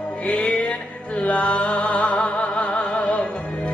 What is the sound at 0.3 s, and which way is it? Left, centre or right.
Music, left.